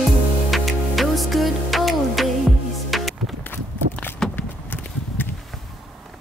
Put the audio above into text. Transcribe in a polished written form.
Those good old days.